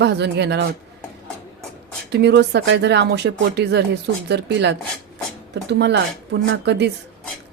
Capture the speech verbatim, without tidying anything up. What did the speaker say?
भाजून घेणार आहोत. तुम्ही रोज सकाळी जर आमोशे पोटी जर हे सूप जर पिलात तर तुम्हाला पुन्हा कधीच.